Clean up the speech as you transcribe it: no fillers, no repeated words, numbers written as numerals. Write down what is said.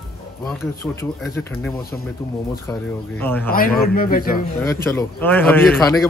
वहाँ के सोचो ऐसे ठंडे मौसम में तुम मोमोज खा रहे होगे, चलो अब ये खाने के।